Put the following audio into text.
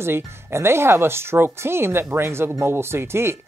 And they have a stroke team that brings a mobile CT.